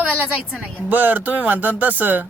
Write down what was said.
गोव्याला जायचं नाही. बर, तुम्ही म्हणता ना तसं.